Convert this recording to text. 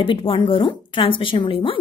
1 வரும் டிரான்ஸ்மிஷன் மூலியமா.